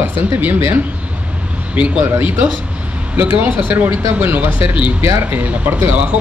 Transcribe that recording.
Bastante bien, vean, bien cuadraditos. Lo que vamos a hacer ahorita, bueno, va a ser limpiar la parte de abajo.